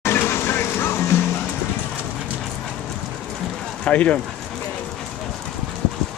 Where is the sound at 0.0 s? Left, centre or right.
Left.